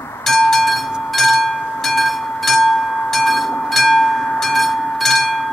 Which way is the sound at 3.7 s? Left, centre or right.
Centre.